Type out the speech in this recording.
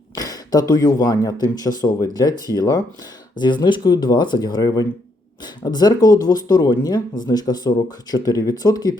Татуювання тимчасове для тіла зі знижкою 20 гривень. Дзеркало двостороннє, знижка 44%.